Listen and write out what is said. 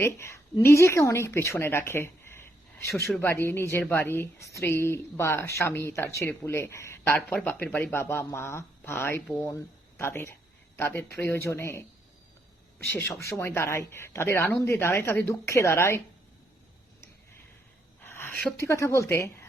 নিজেকে অনেক পেছনে রাখে। শ্বশুর বাড়ি, নিজের বাড়ি, স্ত্রী বা স্বামী, তার ছেলেপুলে, তারপর বাপের বাড়ি, বাবা মা, ভাই বোন, তাদের তাদের প্রয়োজনে সে সবসময় দাঁড়ায়, তাদের আনন্দে দাঁড়ায়, তাদের দুঃখে দাঁড়ায়। সত্যি কথা বলতে।